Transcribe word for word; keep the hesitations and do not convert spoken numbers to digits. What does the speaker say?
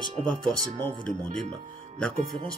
On va forcément vous demander la conférence.